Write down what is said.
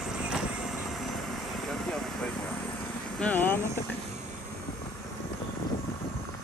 Сейчас я поймаю. А, ну так.